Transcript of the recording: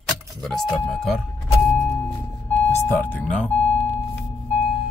I'm gonna start my car. Starting now.